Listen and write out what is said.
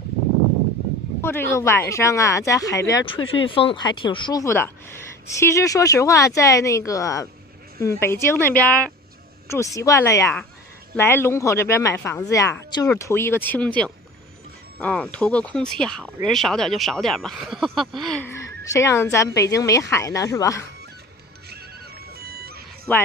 过这个晚上啊，在海边吹吹风，还挺舒服的。其实说实话，在那个北京那边住习惯了呀，来龙口这边买房子呀，就是图一个清静，图个空气好，人少点就少点嘛。谁让咱北京没海呢，是吧？晚。